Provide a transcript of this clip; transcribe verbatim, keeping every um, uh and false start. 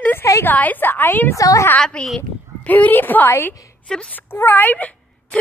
Hey guys, I am so happy. PewDiePie subscribed.